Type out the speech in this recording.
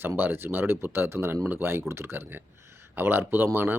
சம்பாரித்து மறுபடியும் புத்தகத்தை அந்த நண்பனுக்கு வாங்கி கொடுத்துருக்காருங்க. அவ்வளோ அற்புதமான.